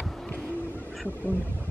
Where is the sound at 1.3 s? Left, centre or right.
Left.